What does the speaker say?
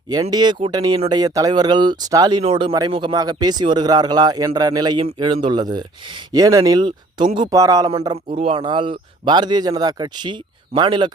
NDA கூட்டணியினுடைய தலைவர்கள் ஸ்டாலினோடு மறைமுகமாக பேசி வருகிறார்களா என்ற நிலையும் எழுந்துள்ளது. ஏனெனில் தொங்கு பாராளுமன்றம் உருவானால் பாரதிய ஜனதா கட்சி மாநில